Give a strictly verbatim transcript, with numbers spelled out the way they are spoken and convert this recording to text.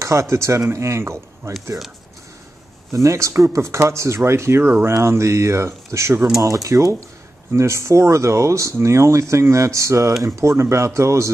Cut that's at an angle right there. The next group of cuts is right here around the, uh, the sugar molecule, and there's four of those, and the only thing that's uh, important about those